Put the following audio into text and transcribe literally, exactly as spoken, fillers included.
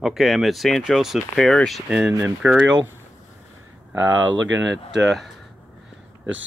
Okay, I'm at Saint Joseph Parish in Imperial, uh, looking at uh, this.